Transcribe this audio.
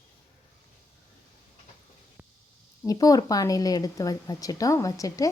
இப்போ ஒரு பானையில் எடுத்து வச்சுட்டோம். வச்சுட்டு.